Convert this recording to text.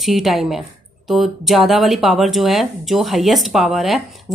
3 time है। तो ज़्यादा वाली पावर जो है, जो हाईएस्ट पावर है।